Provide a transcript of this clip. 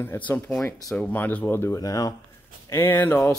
at some point, so might as well do it now. And also